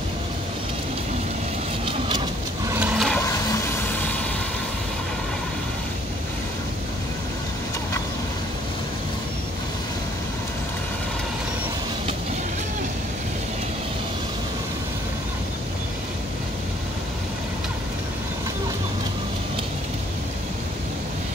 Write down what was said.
(no speech)